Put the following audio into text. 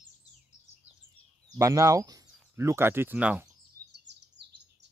But now, look at it now.